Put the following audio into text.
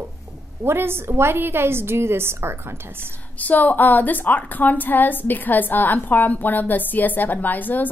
Why do you guys do this art contest? So this art contest, because I'm part of one of the CSF advisors.